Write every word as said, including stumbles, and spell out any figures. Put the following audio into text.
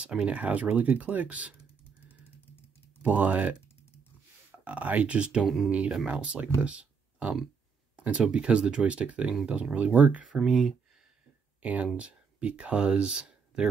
I mean, it has really good clicks, but I just don't need a mouse like this. Um, and so because the joystick thing doesn't really work for me, and because there